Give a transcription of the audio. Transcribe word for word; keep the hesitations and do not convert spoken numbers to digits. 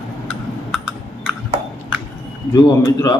જુઓ મિત્રો.